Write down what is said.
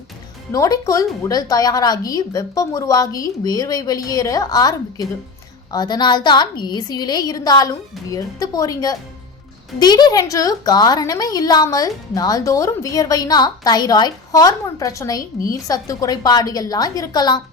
நொடிக்குள் உடல் தயாராகி வெப்பம் உருவாகி வேர்வை வெளியேற ஆரம்பிக்குது. அதனால்தான் ஏசியிலே இருந்தாலும் வியர்த்து போறீங்க. திடீரென்று காரணமே இல்லாமல் நாள்தோறும் வியர்வைனா தைராய்டு, ஹார்மோன் பிரச்சனை, நீர் சத்து குறைபாடு எல்லாம் இருக்கலாம்.